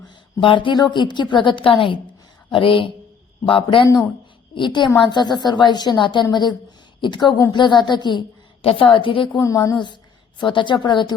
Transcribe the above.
भारतीय लोक इतकी प्रगत का नाहीत? अरे बापड्यांनो, इथे माणसाचं सर्व आयुष्य नात्यांमध्ये इतकं गुंफलं जातं की त्याचा अतिरेक होऊन माणूस स्वतःच्या प्रगतीवर.